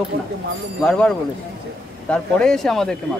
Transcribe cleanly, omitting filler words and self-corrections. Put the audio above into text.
না, বারবার বলেছি, তারপরে এসে আমাদেরকে মারল।